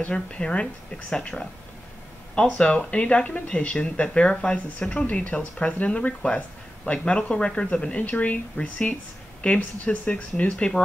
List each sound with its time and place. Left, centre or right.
0.1 s speech: centre
5.4 s speech: left